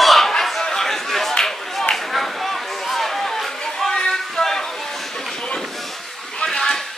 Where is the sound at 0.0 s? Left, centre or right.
Centre.